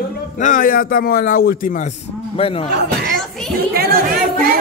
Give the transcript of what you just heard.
No, ya estamos en las últimas. Bueno.